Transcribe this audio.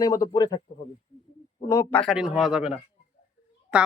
মতো পড়ে থাকতে হবে, কোনো পাকা টিন হওয়া যাবে না। তা।